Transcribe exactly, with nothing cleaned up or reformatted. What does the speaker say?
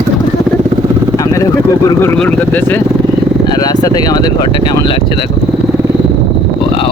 সামনে দেখো কুকুর ঘুর ঘুর করতেছে। আর রাস্তা থেকে আমাদের ঘরটা কেমন লাগছে দেখো।